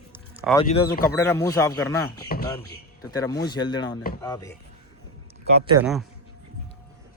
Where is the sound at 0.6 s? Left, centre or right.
Left.